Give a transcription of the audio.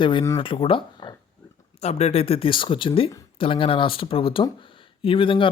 వేయనున్నట్లు కూడా అప్డేట్ అయితే తీసుకొచ్చింది తెలంగాణ రాష్ట్ర ప్రభుత్వం. ఈ విధంగా.